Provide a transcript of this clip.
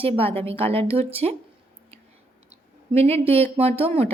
বাদামি কালার ধরছে। মিনিট দুয়েক মতো।